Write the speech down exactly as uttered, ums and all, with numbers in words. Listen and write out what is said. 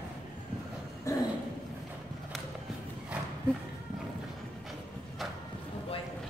Oh boy.